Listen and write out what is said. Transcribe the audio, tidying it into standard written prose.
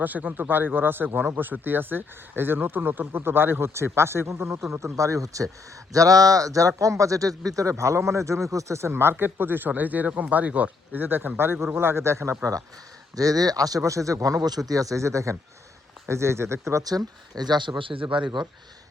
পাশে কিন্তু বাড়িঘর আছে, ঘনবসতি আছে। এই যে নতুন নতুন কিন্তু বাড়ি হচ্ছে, পাশে কিন্তু নতুন নতুন বাড়ি হচ্ছে। যারা যারা কম বাজেটের ভিতরে ভালো মানের জমি খুঁজতেছেন, মার্কেট পজিশন, এই যে এরকম বাড়িঘর, এই যে দেখেন বাড়িঘরগুলো আগে দেখেন আপনারা, যে এই যে আশেপাশে যে ঘনবসতি আছে, এই যে দেখেন, এই যে দেখতে পাচ্ছেন, এই যে আশেপাশে যে বাড়িঘর।